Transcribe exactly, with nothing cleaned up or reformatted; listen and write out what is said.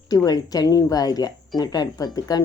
വെളിച്ചെണ്ണയും പാരുക. എന്നിട്ട് അടുപ്പത്തേക്ക്.